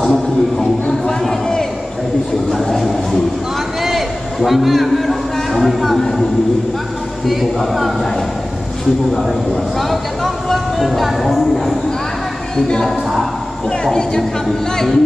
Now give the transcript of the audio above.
ามัคคีของพี่น้องเราได้พิสูจน์มาแล้วในอดีต วันนี้เรามีผืนแผ่นดินนี้ที่พวกเราภูมิใจ ที่พวกเราได้อยู่อาศัย พวกเราพร้อมหรือยัง ที่จะรักษาปกป้องผืนแผ่นดินผืน